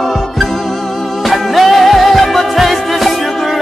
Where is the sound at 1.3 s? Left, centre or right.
Centre.